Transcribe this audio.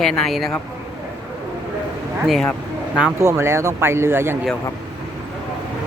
ในนะครับ นี่ครับ น้ำท่วมมาแล้วต้องไปเรืออย่างเดียวครับ